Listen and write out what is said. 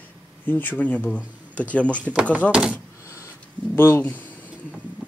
И ничего не было. Кстати, я, может, не показал. Был.